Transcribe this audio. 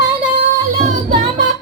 వందనాలు.